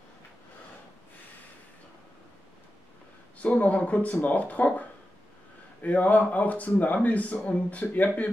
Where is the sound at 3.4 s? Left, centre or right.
Left.